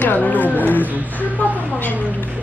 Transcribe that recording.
않으려고 먹는 중.